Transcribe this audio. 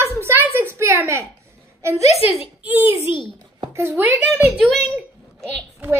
Awesome science experiment. And this is easy because we're going to be doing it with